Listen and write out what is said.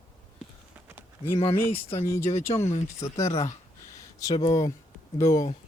Niy ma miejsca, niy idzie wyciōngnōńć, co teroz? Trzeba było.